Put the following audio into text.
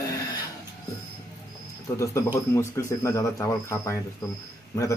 तो दोस्तों बहुत मुश्किल से इतना ज़्यादा चावल खा पाए दोस्तों। मेरा तो।